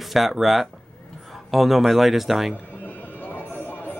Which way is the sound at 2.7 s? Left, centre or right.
Left.